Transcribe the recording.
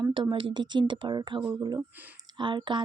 তোমরা যদি চিনতে পারো ঠাকুরগুলো। আর।